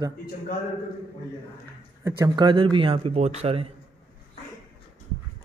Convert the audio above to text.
चमगादड़ भी यहाँ पे बहुत सारे।